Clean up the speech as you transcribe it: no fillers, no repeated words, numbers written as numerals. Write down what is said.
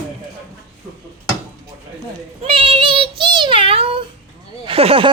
เมลีขี้เมา